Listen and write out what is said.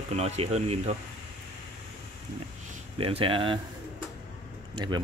Của nó chỉ hơn nghìn thôi. Để em sẽ để vừa.